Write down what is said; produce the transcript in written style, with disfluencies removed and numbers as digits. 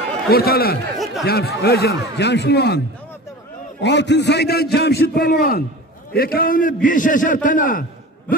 O'rtoqlar, Jamshid, Jamshid polvon. Oltinsoydan Jamshid polvon. Ikkovini 5 yashar tana.